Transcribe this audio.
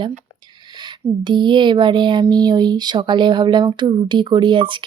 দিয়ে এবারে আমি ওই সকালে ভাবলাম একটু রুটি করি আজকে।